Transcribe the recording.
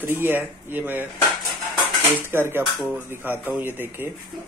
3 है, ये मैं टेस्ट करके आपको दिखाता हूँ। ये देखिए।